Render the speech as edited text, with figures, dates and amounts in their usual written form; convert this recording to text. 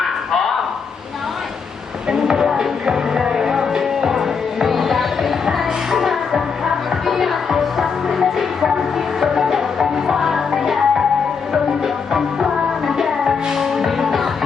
พร้อม เป็นพลังข้างใน ไม่อยากให้ใครมาบังคับ อยากให้ฉันพื้นที่ความคิดบนโลกอันกว้างใหญ่ บนโลกอันกว้างใหญ่